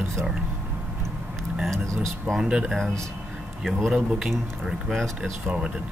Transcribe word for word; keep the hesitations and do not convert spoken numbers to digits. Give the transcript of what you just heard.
User, and is responded as your hotel booking request is forwarded.